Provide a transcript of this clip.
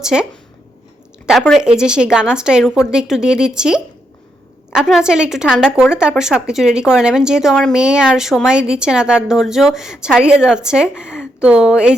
তারপরে এই যে সেই গানাশটা এর উপর দিয়ে একটু দিয়ে দিচ্ছি। আপনারা চাইলে একটু ঠান্ডা করে তারপর সব কিছু রেডি করে নেবেন। যেহেতু আমার মেয়ে আর সময় দিচ্ছে না, তার ধৈর্য ছাড়িয়ে যাচ্ছে, তো এই।